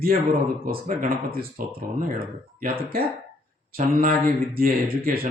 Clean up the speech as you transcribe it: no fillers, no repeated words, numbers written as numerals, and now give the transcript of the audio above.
ವಿದ್ಯೆ ಬರೋದಕ್ಕೋಸ್ಕರ ಗಣಪತಿ ಸ್ತೋತ್ರವನ್ನು ಹೇಳಬೇಕು. ಯಾತಕ್ಕೆ? ಚೆನ್ನಾಗಿ ವಿದ್ಯೆ, ಎಜುಕೇಷನ್.